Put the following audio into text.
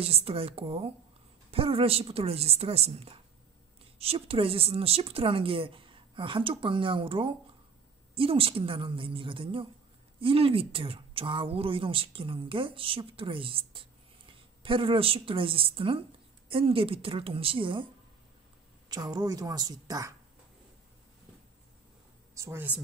레지스터가 있고 parallel shift register가 있습니다. Shift register는 shift라는 게 한쪽 방향으로 이동시킨다는 의미거든요. 1비트 좌우로 이동시키는 게 shift register. Parallel shift register는 n개 비트를 동시에 좌우로 이동할 수 있다. 수고하셨습니다.